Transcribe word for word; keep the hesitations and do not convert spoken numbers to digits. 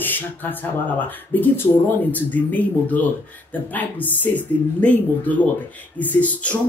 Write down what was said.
Begin to run into the name of the Lord. The Bible says the name of the Lord is a strong.